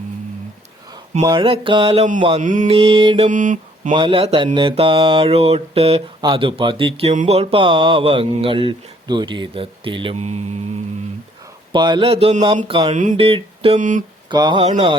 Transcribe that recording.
മഴക്കാലം വന്നിടും മല തന്നെ താഴോട്ട്, അത് പതിക്കുമ്പോൾ പാവങ്ങൾ ദുരിതത്തിലും. പലതും നാം കണ്ടിട്ടും കാണാ.